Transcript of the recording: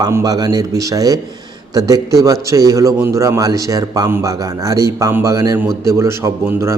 পাম বাগানের বিষয়ে। তা দেখতেই পাচ্ছ, এই হলো বন্ধুরা মালয়েশিয়ার পাম বাগান। আর এই পাম বাগানের মধ্যে বলে সব বন্ধুরা।